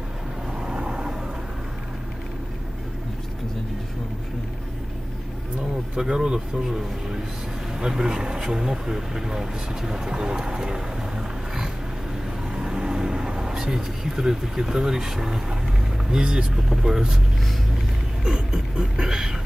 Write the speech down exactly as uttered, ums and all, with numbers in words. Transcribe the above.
Значит, в Казани дешевая машина. Ну вот Огородов тоже уже из Набережных Челнов ее пригнал, десятина-то была, которая. Ага. Все эти хитрые такие товарищи, они не здесь покупают.